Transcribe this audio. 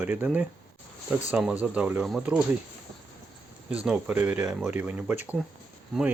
Рідини. Так само задавлюємо другий. І знову перевіряємо рівень у бачку. Ми